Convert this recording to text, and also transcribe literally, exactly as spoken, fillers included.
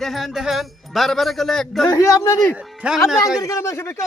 দেখেন দেখেন, বারে বারে গেলে একদম দেখি আপনারই ঠ্যাং না। আপনি আগের গ্রামে এসে।